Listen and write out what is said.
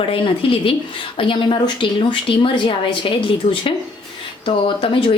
કઢાઈ નથી લીધી. અહીંયા મેં મારું સ્ટીલનું સ્ટીમર જે આવે છે એ જ લીધું છે. તો તમે જોઈ